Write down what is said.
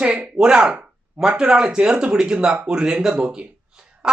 പക്ഷേ ഒരാൾ മറ്റൊരാളെ ചേർത്ത് പിടിക്കുന്ന ഒരു രംഗം നോക്കി.